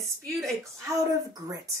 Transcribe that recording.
Spewed a cloud of grit.